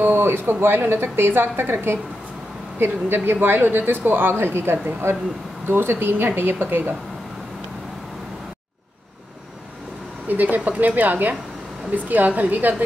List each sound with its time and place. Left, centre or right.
0.0 s a woman's voice: right
10.2 s a woman's voice: right